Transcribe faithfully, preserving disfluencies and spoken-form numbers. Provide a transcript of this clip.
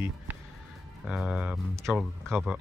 Um, tropical cover.